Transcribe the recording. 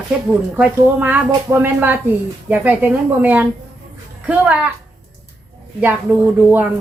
เฮ็ดบุญค่อยโทรมาบ่แม่นว่าสิอยากได้แต่เงินบ่แม่น คือว่า อยากดูดวง